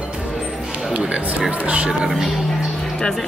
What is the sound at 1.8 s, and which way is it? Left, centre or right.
Speech, centre.